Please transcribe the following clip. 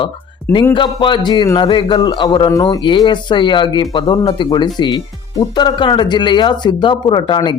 Ningappa G Naregal ಅವರನ್ನು ASI ಆಗಿ ಪದೋನ್ನತಿಗೊಳಿಸಿ ಉತ್ತರ ಕನ್ನಡ ಜಿಲ್ಲೆಯ ಸಿದ್ದಾಪುರ ಠಾಣೆಗೆ.